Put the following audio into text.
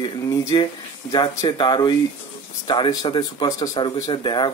নিজে যাচ্ছে তার ওই স্টারের সাথে, সুপারস্টার শাহরুখের সাথে দেখা।